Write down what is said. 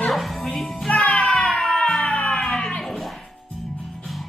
3, fly!